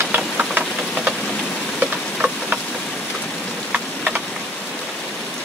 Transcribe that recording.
(no speech)